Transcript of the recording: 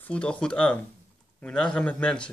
Voelt al goed aan. Moet je nagaan met mensen.